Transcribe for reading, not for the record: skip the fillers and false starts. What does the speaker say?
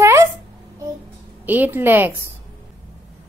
Has 8 legs.